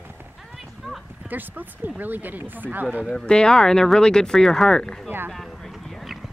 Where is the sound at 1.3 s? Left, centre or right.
Right.